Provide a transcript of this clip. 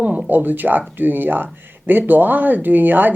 Olacak dünya ve doğal dünya.